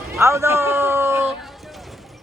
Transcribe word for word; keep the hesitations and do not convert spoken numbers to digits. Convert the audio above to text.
આવજો.